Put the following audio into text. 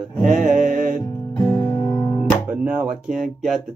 ahead. But now I can't get the